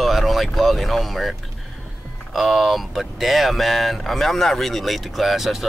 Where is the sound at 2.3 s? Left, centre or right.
Centre.